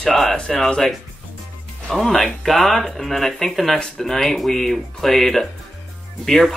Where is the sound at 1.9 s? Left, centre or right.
Centre.